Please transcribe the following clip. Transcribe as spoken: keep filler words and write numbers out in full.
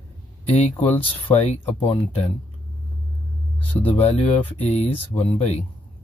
A equals five upon ten. So the value of A is one by